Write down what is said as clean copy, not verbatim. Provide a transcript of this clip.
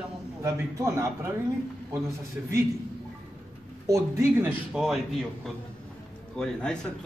Da bi to napravili, odnosno se vidi, odigneš ovaj dio kod koljena. Aj sad.